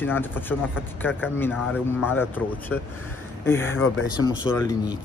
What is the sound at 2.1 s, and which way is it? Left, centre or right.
Speech, centre.